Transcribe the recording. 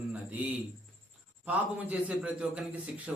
ఉన్నది. పాపము చేసే ప్రతి ఒక్కరికి శిక్ష.